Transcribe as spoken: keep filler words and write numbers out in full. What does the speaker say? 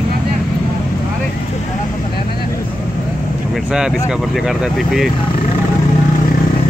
Pemirsa Discover Jakarta T V.